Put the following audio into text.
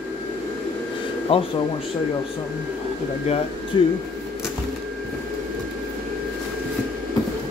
Also, I want to show y'all something that I got too.